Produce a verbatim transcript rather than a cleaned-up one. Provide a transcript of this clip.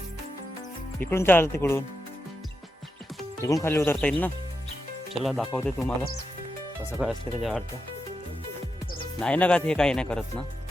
इकडून चाल, तिकडून तिकडून खाली उतरता येईल ना. चला, दाखवते तुम्हाला कसं काय असते त्याच्या अर्थ. नाही ना का, ते काही नाही करत ना.